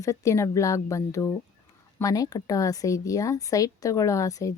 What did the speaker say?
ಇವತ್ತಿನ ಬ್ಲಾಗ್ ಬಂದು ಮನೆ ಕಟ್ಟೋ ಆಸೆ ಇದೆಯಾ, ಸೈಟ್ ತಗೊಳ್ಳೋ ಆಸೆ ಇದೆಯಾ?